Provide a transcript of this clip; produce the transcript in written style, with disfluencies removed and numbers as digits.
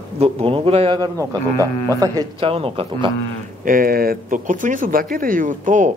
どのぐらい上がるのかとか、また減っちゃうのかとか、骨密度だけでいうと。